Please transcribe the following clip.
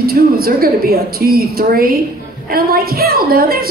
T2, is there going to be a T3? And I'm like, hell no, there's